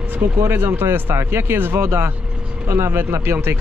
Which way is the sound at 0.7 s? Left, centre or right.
Right.